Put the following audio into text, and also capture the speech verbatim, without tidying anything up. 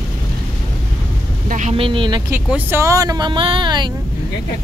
Da menina aqui com sono, mamãe. Ninguém quer.